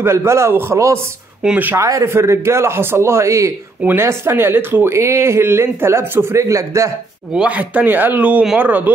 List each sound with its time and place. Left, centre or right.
0.0 s speech: right
6.3 s speech: right
7.3 s speech: centre